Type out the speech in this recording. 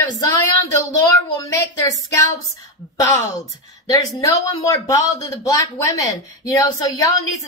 Of Zion, the Lord will make their scalps bald. There's no one more bald than the black women, you know, so y'all need to.